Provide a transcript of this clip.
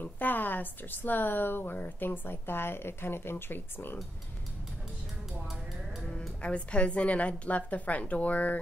Fast or slow or things like that. It kind of intrigues me. I was posing and I left the front door.